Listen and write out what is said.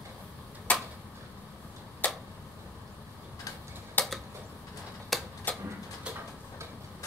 (no speech)